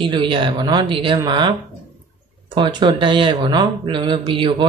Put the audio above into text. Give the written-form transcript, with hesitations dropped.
ကြည့်လို့ရတယ်ပေါ့နော်။ဒီထဲမှာဖော်ချွတ်တက်ရိုက်ပေါ့နော်။ဒီလိုမျိုးဗီဒီယိုကော။